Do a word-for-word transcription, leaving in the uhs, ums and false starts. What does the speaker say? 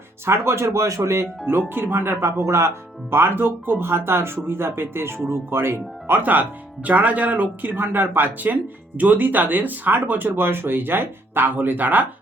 ষাট বছর বয়স হলে লক্ষ্মীর ভাণ্ডার প্রাপকরা বার্ধক্য ভাতার সুবিধা পেতে শুরু করেন। অর্থাৎ যারা যারা লক্ষ্মীর ভাণ্ডার পাচ্ছেন, যদি তাদের ষাট বছর বয়স হয়ে যায়, তাহলে তারা